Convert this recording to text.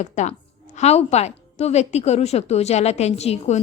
हा उपाय तो व्यक्ती करू शकतो ज्याला त्यांची.